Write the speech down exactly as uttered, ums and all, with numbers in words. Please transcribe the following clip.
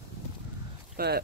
But